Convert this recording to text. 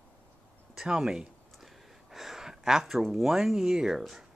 Tell me, after 1 year.